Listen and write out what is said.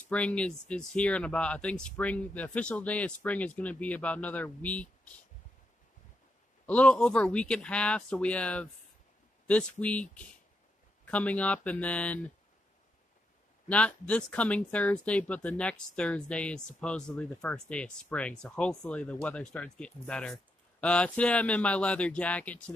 Spring is here in about, I think spring, the official day of spring is going to be about another week, a little over a week and a half. So we have this week coming up, and then not this coming Thursday, but the next Thursday is supposedly the first day of spring. So hopefully the weather starts getting better. Today I'm in my leather jacket.